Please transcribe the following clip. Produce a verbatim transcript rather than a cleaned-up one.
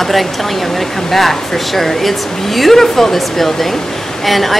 But I'm telling you, I'm going to come back for sure. It's beautiful, this building, and I.